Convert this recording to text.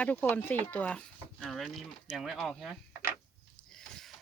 ทุกคนสี่ตัว แล้วนี่ยังไม่ออกใช่ไหม?